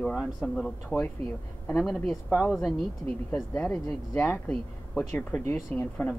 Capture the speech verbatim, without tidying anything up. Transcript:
Or I'm some little toy for you. And I'm gonna be as foul as I need to be, because that is exactly what you're producing in front of